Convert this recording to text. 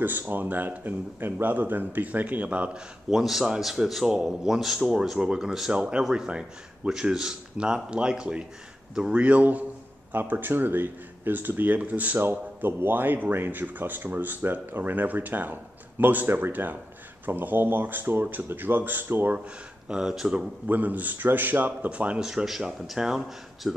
On that, and rather than be thinking about one size fits all, one store is where we're going to sell everything, which is not likely, the real opportunity is to be able to sell the wide range of customers that are in every town, most every town, from the Hallmark store to the drugstore, to the women's dress shop, the finest dress shop in town, to